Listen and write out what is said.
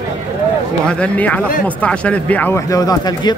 وهذني على 15,000 بيعه واحدة، وذا تلقيط.